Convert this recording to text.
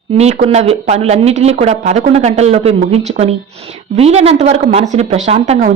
నీకున్న పనులన్నింటినీ కూడా 11 గంటలలోపే ముగించుకొని వీలైనంత వరకు మనసుని ప్రశాంతంగా.